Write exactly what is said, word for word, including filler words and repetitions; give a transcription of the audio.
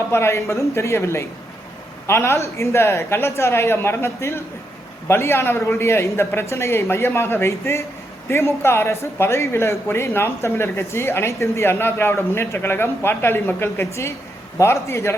காப்பாரா என்பதும் தெரியவில்லை. ஆனால் இந்த கள்ளச்சாராய மரணத்தில் பலியானவர்களுடைய இந்த பிரச்சனையை மையமாக வைத்து திமுக அரசு பதவி விலக கோரி நாம் தமிழர் கட்சி, அனைத்து இந்திய அண்ணா திராவிட முன்னேற்றக் கழகம், பாட்டாளி மக்கள் கட்சி, பாரதிய ஜனதா.